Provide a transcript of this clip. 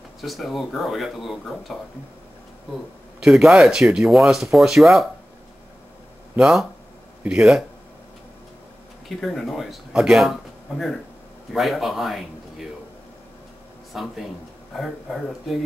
Just that little girl. We got the little girl talking. To the guy that's here, do you want us to force you out? No? Did you hear that? I keep hearing a noise. Again. I'm hearing it. Right behind you. Something. I heard a thing.